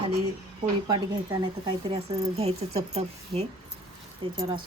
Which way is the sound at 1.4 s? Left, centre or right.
Centre.